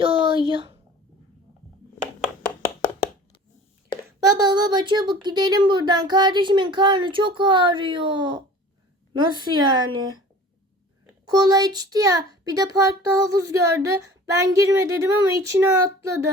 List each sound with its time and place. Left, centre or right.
0.0 s a sound: right
4.3 s a child's voice: centre
11.3 s a child's voice: centre